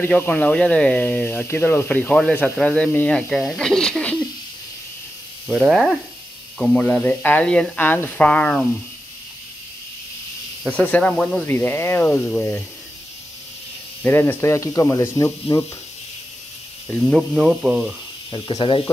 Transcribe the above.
Yo con la olla de aquí de los frijoles atrás de mí acá. ¿Verdad? Como la de Alien Ant Farm. Esos eran buenos videos, güey. Miren, estoy aquí como el Snoop Noob. El Noob Noob o el que sale ahí con